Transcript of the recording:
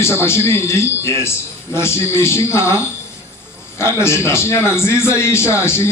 Amashiringi. Yes. Ndashimisha inka kandi ndashimisha inyana nziza y'ishashi.